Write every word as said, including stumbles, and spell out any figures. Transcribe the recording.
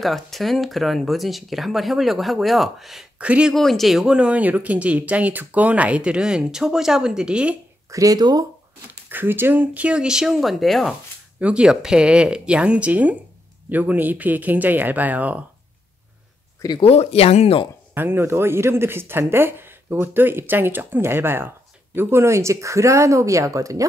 같은 그런 모든 심기를 한번 해보려고 하고요. 그리고 이제 요거는 이렇게 이제 잎장이 두꺼운 아이들은 초보자분들이 그래도 그중 키우기 쉬운 건데요. 여기 옆에 양진, 요거는 잎이 굉장히 얇아요. 그리고 양노, 양노도 이름도 비슷한데 요것도 잎장이 조금 얇아요. 요거는 이제 그라노비아거든요.